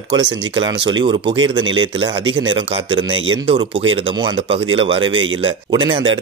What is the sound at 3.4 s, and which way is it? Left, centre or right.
Speech, right.